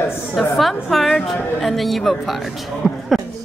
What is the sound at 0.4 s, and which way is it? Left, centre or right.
A man's voice, centre.